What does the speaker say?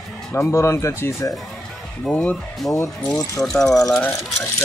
Number 1 का चीज़ है, बहुत बहुत बहुत छोटा वाला है, अच्छा।